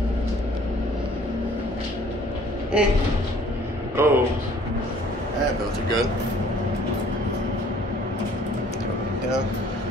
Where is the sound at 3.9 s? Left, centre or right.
Centre.